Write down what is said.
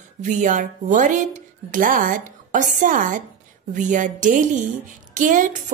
We are worried, glad or sad. We are daily cared for.